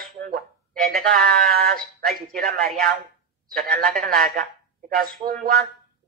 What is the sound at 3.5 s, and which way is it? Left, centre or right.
Speech, right.